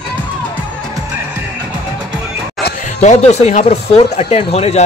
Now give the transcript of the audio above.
तो अब दोस्तों यहाँ पर फोर्थ अटेम्प्ट होने जा